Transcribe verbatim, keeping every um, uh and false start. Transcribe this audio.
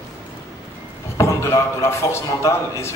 Pour prendre de la, de la force mentale et se